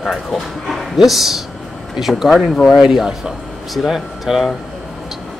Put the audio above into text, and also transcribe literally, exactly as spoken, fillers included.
All right, cool. This is your garden variety iPhone. See that? Ta-da.